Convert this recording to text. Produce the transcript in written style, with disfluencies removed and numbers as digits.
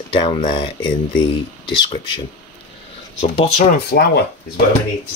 down there in the description. So butter and flour is where we need to